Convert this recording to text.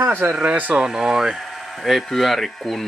Vähän se resonoi, ei pyöri kunnolla.